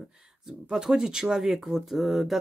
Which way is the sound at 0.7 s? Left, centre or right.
Centre.